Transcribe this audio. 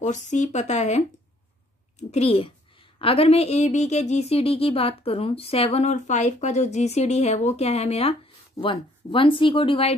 और सी पता है 3 है। अगर मैं ए बी के GCD की बात करूं, 7 और 5 का जो GCD है वो क्या है मेरा 1, 1 सी को डिवाइड।